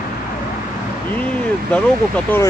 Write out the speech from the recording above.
И дорогу, которая